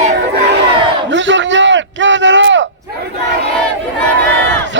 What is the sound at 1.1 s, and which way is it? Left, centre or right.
Chop, right.